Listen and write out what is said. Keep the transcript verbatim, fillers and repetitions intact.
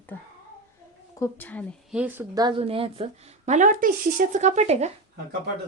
खूप छान आहे. हे सुद्धा जुन्या ह्याचं मला वाटतं शिशाचं कपाट आहे का? हा, कपाट.